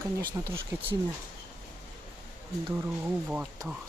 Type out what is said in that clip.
Звісно, трошки ціни дороговато.